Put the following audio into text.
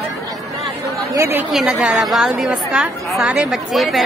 ये देखिए नजारा बाल दिवस का, सारे बच्चे।